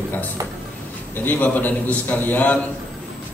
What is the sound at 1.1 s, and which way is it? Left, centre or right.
A man's voice, left.